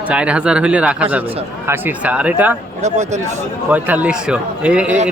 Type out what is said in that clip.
4000 হইলে রাখা যাবে খাসির চা। আর এটা? এটা 4500। 4500।